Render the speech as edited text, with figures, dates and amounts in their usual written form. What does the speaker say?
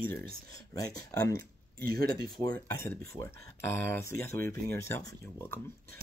Right? You heard that before. I said it before. So yeah, so you're repeating yourself. You're welcome.